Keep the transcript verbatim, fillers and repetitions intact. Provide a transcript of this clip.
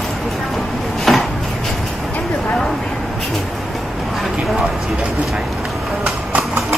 Em được đâu? Chưa kịp hỏi chị đã cứ cháy.